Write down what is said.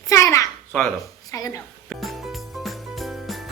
സ്വാഗതം. സ്വാഗതം. സ്വാഗതം.